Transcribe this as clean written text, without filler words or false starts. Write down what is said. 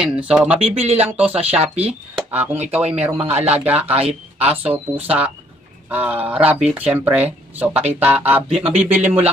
So mabibili lang to sa Shopee. Kung ikaw ay merong mga alaga, kahit aso, pusa, rabbit, syempre. So pakita, mabibili mo lang.